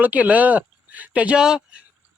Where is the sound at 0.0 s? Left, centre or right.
Right.